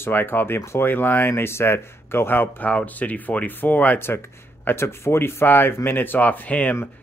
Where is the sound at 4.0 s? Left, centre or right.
Left.